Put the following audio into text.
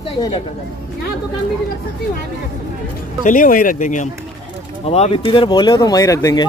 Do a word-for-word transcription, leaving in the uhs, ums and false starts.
यहाँ दुकान में भी रख सकती हूँ, वहाँ भी रख सकती हूँ। चलिए वहीं रख देंगे हम। अब आप इतनी देर बोले हो तो वहीं रख देंगे।